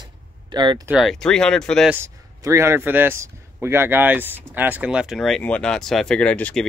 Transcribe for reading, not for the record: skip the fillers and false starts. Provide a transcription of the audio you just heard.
Or sorry, 300 for this, 300 for this. We got guys asking left and right and whatnot, so I figured I'd just give you